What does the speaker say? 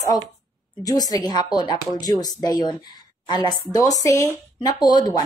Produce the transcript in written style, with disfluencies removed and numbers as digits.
Of juice ra gihapon, apple juice. Dayon alas 12 na pod, 1.